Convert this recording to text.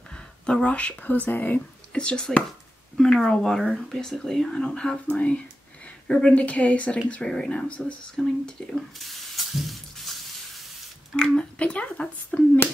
La Roche-Posay. It's just like mineral water, basically. I don't have my Urban Decay setting spray right now, so this is going to do. But yeah, that's the makeup.